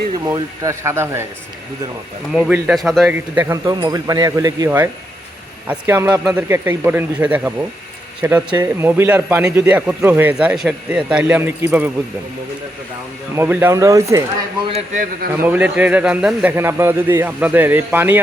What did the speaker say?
মোবিলটা সাদা হয়ে গেছে দুধের মতো। মোবিলটা সাদা হয়ে একটু দেখান তো, মোবিল পানি এক হলে কি হয়। আজকে আমরা আপনাদেরকে একটা ইম্পর্টেন্ট বিষয় দেখাবো, সেটা হচ্ছে মোবিল আর পানি যদি একত্র হয়ে যায় তাহলে আপনি কিভাবে বুঝবেন? মোবিলটা একটু ডাউন। মোবিল ডাউন দেওয়া হয়েছে? মোবিলের ট্রে। হ্যাঁ, মোবিলের ট্রেটা টান দেন। দেখেন আপনারা যদি আপনাদের এই পানি।